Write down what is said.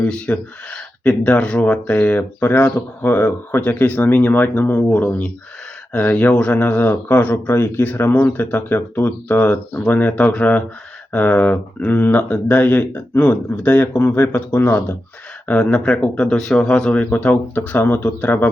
Піддержувати порядок, хоч якийсь на мінімальному уровні. Я вже не кажу про якісь ремонти, так як тут вони також ну, в деякому випадку надо. Наприклад, ось газовий котел так само тут треба.